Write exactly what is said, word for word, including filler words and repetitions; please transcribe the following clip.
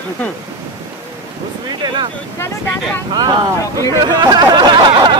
वो स्वीट है ना? चलो डन। हाँ।